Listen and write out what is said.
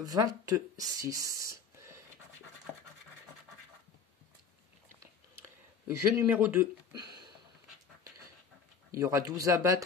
26. Jeu numéro 2. Il y aura 12 à battre.